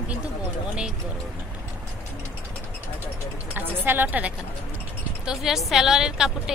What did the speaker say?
কিন্তু বড়, অনেক বড় ওড়নাটা। আচ্ছা, সালোয়ারটা দেখান। তো ভিউয়ার্স, সালোয়ারের কাপড়টা।